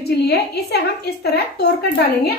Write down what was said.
लिए इसे हम इस तरह तोड़कर डालेंगे।